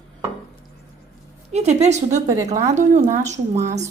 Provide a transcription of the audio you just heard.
І тепер сюди перекладую нашу масу.